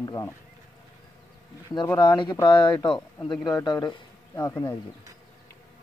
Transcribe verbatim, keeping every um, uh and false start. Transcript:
കാണും. ചിലപ്പോൾ റാണിക്ക് പ്രായമായിട്ടോ എന്തെങ്കിലുമായിട്ടോ അവർ ആക്കുന്നതായിരിക്കും.